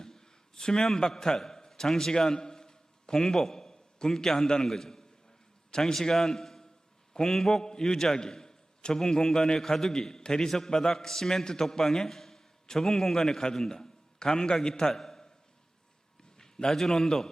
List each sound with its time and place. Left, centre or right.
0.0 s a sound: centre
0.9 s a man's voice: centre
16.4 s a man's voice: centre